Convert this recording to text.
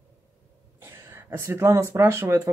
Светлана спрашивает.